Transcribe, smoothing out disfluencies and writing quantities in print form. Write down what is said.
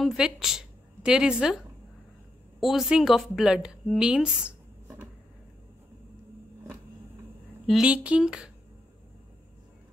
Which there is a oozing of blood, means leaking.